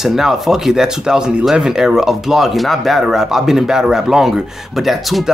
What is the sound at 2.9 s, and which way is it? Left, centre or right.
Speech, centre.